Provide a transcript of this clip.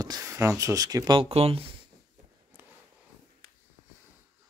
Французский балкон.